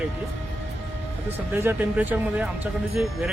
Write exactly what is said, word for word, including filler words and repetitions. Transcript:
आता सध्याच्या टेम्परेचरमध्ये आमच्याकडे जे.